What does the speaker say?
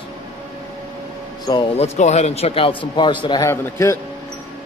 So let's go ahead and check out some parts that I have in the kit.